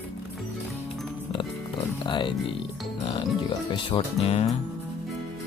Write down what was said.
.id. Nah, ini juga passwordnya.